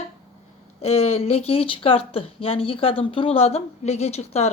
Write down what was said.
Lekeyi çıkarttı. Yani yıkadım, duruladım. Leke çıktı.